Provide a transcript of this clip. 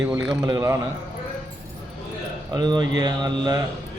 അടിപൊളി കമ്മലുകളാണ്. അത് നോക്കിയാൽ നല്ല.